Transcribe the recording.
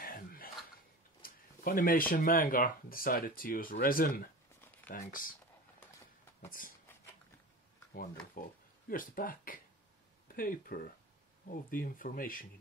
Funimation Manga decided to use resin. Thanks. That's wonderful. Here's the back paper. All the information you